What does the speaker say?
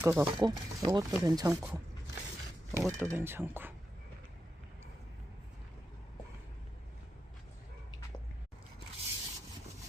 것 같고, 요것도 괜찮고, 요것도 괜찮고.